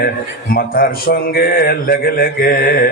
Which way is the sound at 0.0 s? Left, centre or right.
Left.